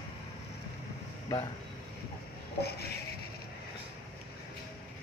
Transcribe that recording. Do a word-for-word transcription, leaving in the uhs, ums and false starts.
បាទ។